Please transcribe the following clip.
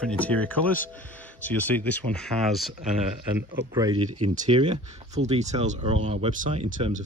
Interior colours. So you'll see this one has an upgraded interior. Full details are on our website in terms of